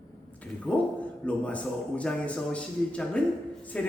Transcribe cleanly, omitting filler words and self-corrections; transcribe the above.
그리고 로마서 5장에서 11장은 세례.